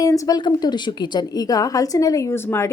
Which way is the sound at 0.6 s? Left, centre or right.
Left.